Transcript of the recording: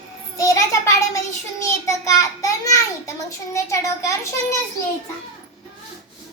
13च्या पाड्यामध्ये शून्य येतं का? तर नाही. तर मग शून्याच्या डोक्यावर शून्यच लिहायचा.